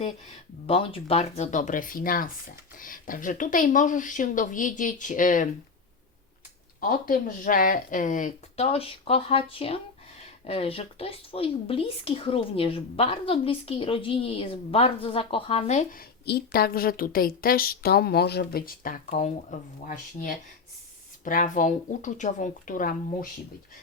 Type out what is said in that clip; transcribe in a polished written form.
Bądź bardzo dobre finanse. Także tutaj możesz się dowiedzieć o tym, że ktoś kocha Cię, że ktoś z Twoich bliskich również, bardzo bliskiej rodzinie jest bardzo zakochany i także tutaj też to może być taką właśnie sprawą uczuciową, która musi być.